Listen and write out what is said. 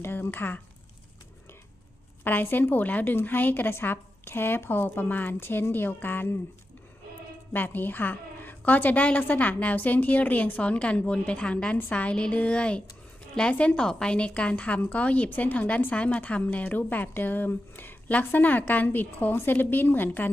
เดิมค่ะ ปลายเส้นโผล่แล้วดึงให้กระชับแค่พอประมาณเช่นเดียวกัน แบบนี้ค่ะ ก็จะได้ลักษณะแนวเส้นที่เรียงซ้อนกันวนไปทางด้านซ้ายเรื่อยๆ และเส้นต่อไปในการทำก็หยิบเส้นทางด้านซ้ายมาทำในรูปแบบเดิม ลักษณะการบิดโค้งเส้นริบบิ้นเหมือนกัน